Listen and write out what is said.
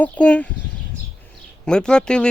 Року ми платили.